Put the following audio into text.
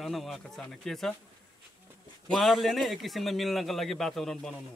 उहाँको चाहना के छ, उहाँहरूले नै एक किसिममा मिल्नका लागि वातावरण बनाउनु।